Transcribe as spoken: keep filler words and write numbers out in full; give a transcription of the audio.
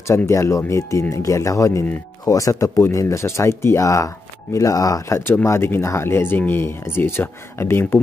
Chan dia lom hi tin gel la honin kho sa tapun hin la society a mila a hlat chu ma dingin a ha le jingi aji chu abing pum.